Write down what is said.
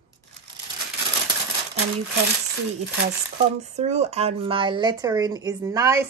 And you can see it has come through and my lettering is nice.